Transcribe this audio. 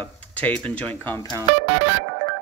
tape and joint compound.